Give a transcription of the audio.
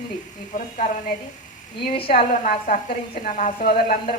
ఈ పురస్కారం అనేది. ఈ విషయాల్లో నాకు సహకరించిన నా సోదరులందరూ.